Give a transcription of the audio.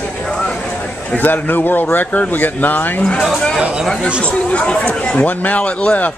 Is that a new world record? We got 9. One mallet left.